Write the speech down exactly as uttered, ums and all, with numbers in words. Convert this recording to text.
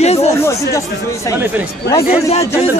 Jesus? Let me finish. Wasn't that Jesus?